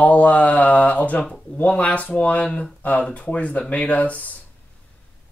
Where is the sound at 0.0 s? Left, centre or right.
Left.